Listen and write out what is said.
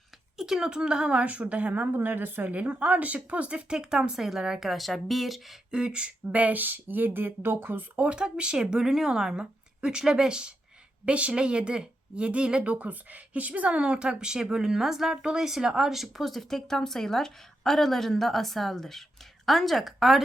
İki notum daha var şurada hemen, bunları da söyleyelim. Ardışık pozitif tek tam sayılar arkadaşlar. 1, 3, 5, 7, 9 ortak bir şeye bölünüyorlar mı? 3 ile 5, 5 ile 7, 7 ile 9. Hiçbir zaman ortak bir şeye bölünmezler. Dolayısıyla ardışık pozitif tek tam sayılar aralarında asaldır. Ancak